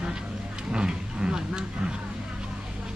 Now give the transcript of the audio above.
อร่อยมาก